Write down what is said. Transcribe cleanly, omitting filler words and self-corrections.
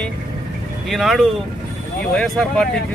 ఈనాడు ఈ వైఎస్ఆర్ పార్టీకి.